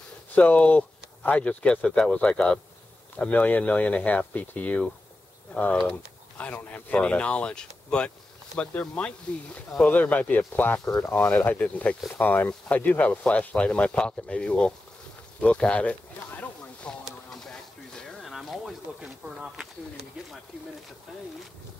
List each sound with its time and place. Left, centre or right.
0.3 s speech: centre
10.9 s speech: left
11.2 s speech: left
15.4 s a sound: centre
17.0 s a sound: centre
18.9 s speech: centre